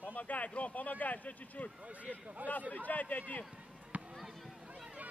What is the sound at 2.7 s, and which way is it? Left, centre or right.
Speech, left.